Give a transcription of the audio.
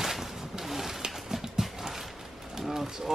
Well, it's